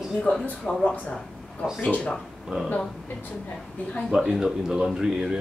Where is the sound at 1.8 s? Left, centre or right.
Left.